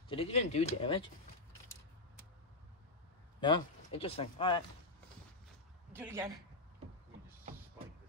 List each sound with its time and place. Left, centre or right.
0.1 s speech: centre
3.3 s speech: centre
5.9 s a man's voice: centre